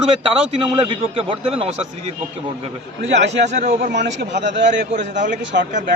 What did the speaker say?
তারাও তৃণমূলের বিপক্ষে ভোট দেবে, নওশাদ সিদ্দিকীর পক্ষে ভোট দেবে। উনি যে 80,000-এর ওপর মানুষকে ভাতা দেওয়ার এ করেছে, তাহলে কি সরকার?